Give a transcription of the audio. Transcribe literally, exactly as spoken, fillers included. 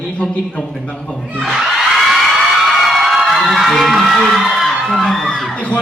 นี่เขากินนมกันบ้างเปล่าพี่ กินกิน ก็นั่นน่ะสิ อีกคน